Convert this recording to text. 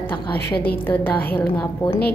Taka siya dito dahil nga po.